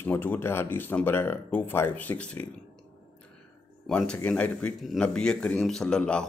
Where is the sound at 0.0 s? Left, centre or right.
Centre.